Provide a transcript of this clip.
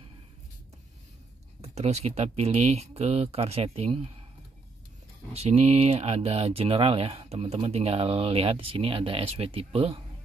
Terus kita pilih ke car setting. Di sini ada general ya, teman-teman tinggal lihat di sini ada SW tipe.